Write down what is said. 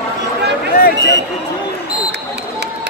Hey, take the two.